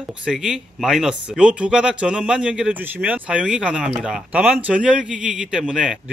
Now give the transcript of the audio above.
녹색이 마이너스. 요 두 가닥 전원만 연결해 주시면 사용이 가능합니다. 다만 전열기기이기 때문에